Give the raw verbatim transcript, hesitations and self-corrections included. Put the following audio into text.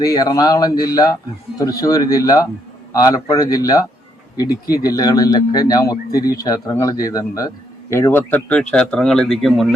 എറണാകുളം ജില്ല, തൃശ്ശൂർ ജില്ല, ആലപ്പുഴ ജില്ല, ഇടുക്കി ജില്ലകളിലൊക്കെ ഞാൻ ഒത്തിരി ക്ഷേത്രങ്ങൾ ചെയ്തിട്ടുണ്ട്. എഴുപത്തെട്ട് ക്ഷേത്രങ്ങൾ ഇതിക്ക് മുന്നേ.